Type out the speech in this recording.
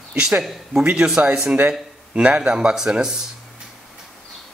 İşte bu video sayesinde nereden baksanız.